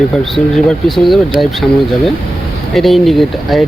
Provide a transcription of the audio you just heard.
Reverse পিছনে যাবে, drive সামনে যাবে। এটা ইন্ডিকেট।